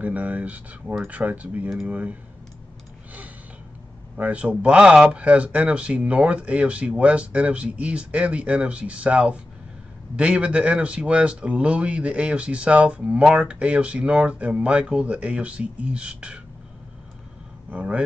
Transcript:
Organized, or I try to be anyway. All right, so Bob has NFC North, AFC West, NFC East, and the NFC South. David, the NFC West, Louis, the AFC South, Mark, AFC North, and Michael, the AFC East. All right.